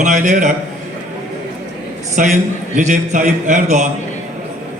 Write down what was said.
Onaylayarak Sayın Recep Tayyip Erdoğan.